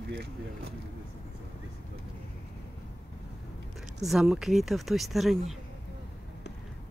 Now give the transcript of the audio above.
Замок Вита в той стороне.